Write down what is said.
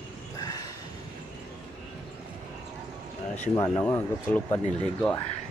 Si Manong, gapulopanilhig, oh.